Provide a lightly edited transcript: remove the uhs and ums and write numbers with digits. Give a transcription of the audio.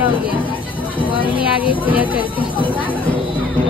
हो गया, मम्मी आ गई पूजा करके।